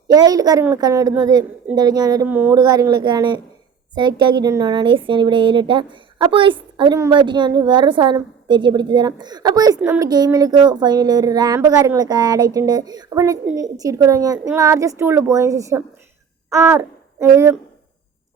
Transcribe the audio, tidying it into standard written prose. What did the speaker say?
എയിൽ കാര്യങ്ങളൊക്കെയാണ് ഇടുന്നത്. എന്തായാലും ഞാനൊരു മോഡ് കാര്യങ്ങളൊക്കെയാണ് സെലക്ട് ആക്കിയിട്ടുണ്ടാണ് ഗൈസ് ഞാനിവിടെ എയിലിട്ട. അപ്പോൾ ഗൈസ്, അതിന് മുമ്പായിട്ട് ഞാൻ വേറൊരു സാധനം പരിചയപ്പെടുത്തി തരാം. അപ്പോൾ ഗൈസ്, നമ്മുടെ ഗെയിമിലേക്ക് ഫൈനലി ഒരു റാമ്പ് കാര്യങ്ങളൊക്കെ ആഡ് ആയിട്ടുണ്ട്. അപ്പോൾ ചീറ്റ് കോഡ് ഞാൻ നിങ്ങൾ RGS ടൂളിൽ പോയതിന് ശേഷം ആർ, അതായത്.